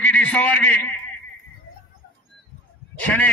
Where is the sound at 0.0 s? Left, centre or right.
Centre.